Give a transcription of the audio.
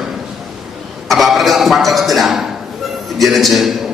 അപ്പൊ അവർക്ക് ആ പട്ടണത്തിലാണ് ജനിച്ച്.